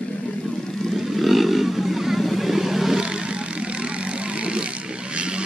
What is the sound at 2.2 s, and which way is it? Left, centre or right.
Vehicle, centre.